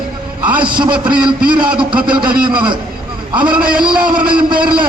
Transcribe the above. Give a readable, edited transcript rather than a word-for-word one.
ആശുപത്രിയിൽ തീരാ ദുഃഖത്തിൽ കഴിയുന്നത്. അവരുടെ എല്ലാവരുടെയും പേരില്.